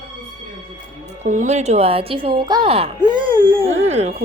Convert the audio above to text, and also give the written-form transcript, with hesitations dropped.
곡물 좋아하지, 수호가? 응.